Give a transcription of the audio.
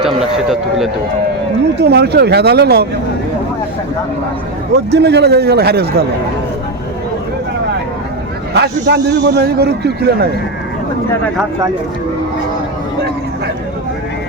আমরা সে তথ্যগুলো দেবো। তুই তো মানুষের ভেদালে লোক, ওর জন্য চলে যাই গেল হারিয়ে তাহলে হাসি টান দিবি, গরু গরু কি খিলে নাই। ঘাস।